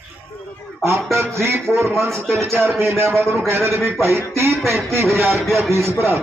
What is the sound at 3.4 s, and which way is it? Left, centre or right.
Music, right.